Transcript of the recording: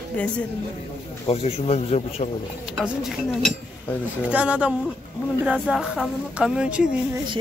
Benzerini. Bak ya şundan güzel bıçak olur. Az öncekinden. Aynısı. Bir tane adam bunun biraz daha kalını kamyon çeliğine şey.